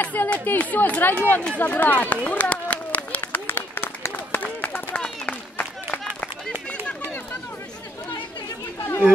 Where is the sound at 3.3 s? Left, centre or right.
Left.